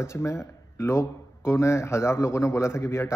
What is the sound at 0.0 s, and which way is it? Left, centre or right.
Speech, left.